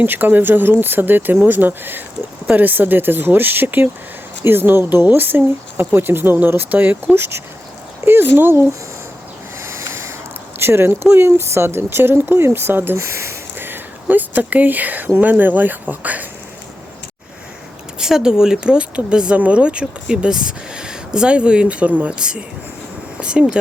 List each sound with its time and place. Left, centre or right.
0.0 s speech: right
9.6 s a sound: right
10.6 s speech: right
18.0 s speech: centre